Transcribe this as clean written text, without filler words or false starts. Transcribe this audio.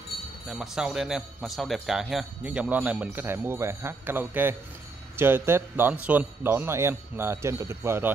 Này, mặt sau đây anh em, mặt sau đẹp cả ha. Những dòng loa này mình có thể mua về hát karaoke, chơi Tết, đón xuân, đón Noel là trên cả tuyệt vời rồi.